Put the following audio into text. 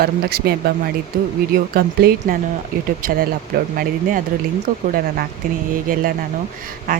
ವರಮಹಾಲಕ್ಷ್ಮಿ ಹಬ್ಬ ಮಾಡಿದ್ದು video complete ನಾನು YouTube channel upload ಮಾಡಿದ್ದೀನಿ. ಅದರ ಲಿಂಕು ಕೂಡ ನಾನು ಹಾಕ್ತೀನಿ. ಹೇಗೆಲ್ಲ ನಾನು.